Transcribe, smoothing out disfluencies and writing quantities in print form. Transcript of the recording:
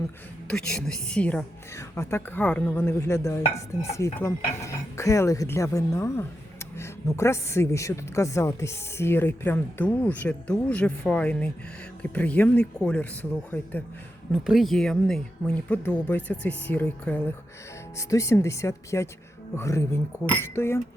Точно сіра. А так гарно вони виглядають з тим світлом. Келих для вина. Ну, красивий, що тут казати, сірий, прям дуже-дуже файний. Такий приємний колір, слухайте. Ну, приємний. Мені подобається цей сірий келих. 175 гривень коштує.